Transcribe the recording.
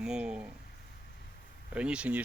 Тому раніше, ніж